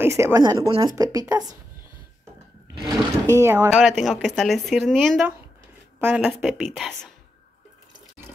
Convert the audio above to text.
Y se van algunas pepitas. Y ahora tengo que estarles cirniendo para las pepitas.